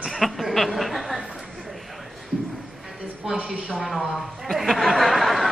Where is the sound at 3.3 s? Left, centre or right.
Right.